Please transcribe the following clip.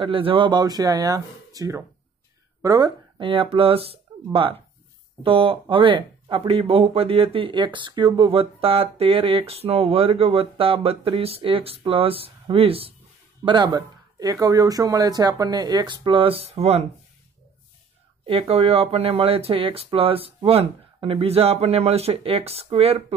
એટલે જવાબ આવશે અહીંયા 0, બરોબર? અહીંયા પ્લસ 12. તો હવે આપણી બહુપદી હતી એક્સ ક્યુબ વત્તા 13 એક્સનો વર્ગ વત્તા 32 એક્સ પ્લસ 20 બરાબર. એક અવયવ શું મળે છે આપણને? X plus 1. એક અવયવ આપણને મળે છે એક્સ પ્લસ 1 અને બીજા આપણને મળશે એક્સ સ્ક્વેર.